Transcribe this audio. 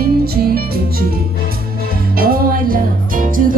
Cheek to cheek. Oh, I love to